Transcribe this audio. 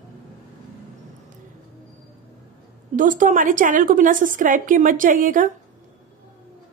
दोस्तों, हमारे चैनल को बिना सब्सक्राइब किए मत जाइएगा।